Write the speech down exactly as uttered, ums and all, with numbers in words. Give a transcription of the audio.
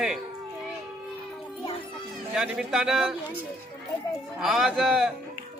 आहे. त्या निमित्तानं आज.